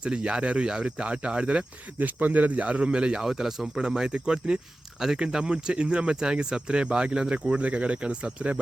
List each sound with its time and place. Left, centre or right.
0.0 s speech: centre
3.2 s speech: centre; by 8.6 s right